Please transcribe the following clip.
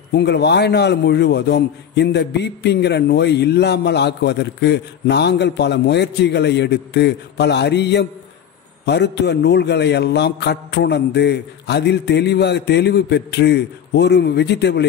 உங்கள் வாழ்நாள் முழுவதும் இந்த பிபிங்கிற நோய் இல்லாமல் ஆக்குவதற்கு நாங்கள் பல முயற்சிகளை எடுத்து பல அரிய மருத்துவ நூல்களை எல்லாம் கற்றுணர்ந்து அதில் தெளிவு பெற்று ஒரு வெஜிடபிள்.